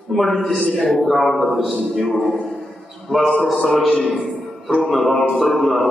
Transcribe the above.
Молитесь не по утрам, допустим, днем. Вас просто очень трудно, вам трудно.